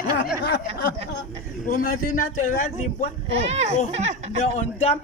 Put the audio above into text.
Omadhina twe ga dhimbwa. Onda.